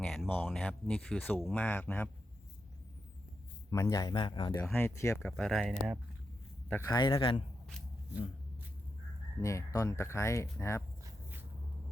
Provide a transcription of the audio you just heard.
แหงนมองนะครับ นี่คือสูงมากนะครับ มันใหญ่มากเอาเดี๋ยวให้เทียบกับอะไรนะครับ ตะไคร้แล้วกัน นี่ต้นตะไคร้นะครับ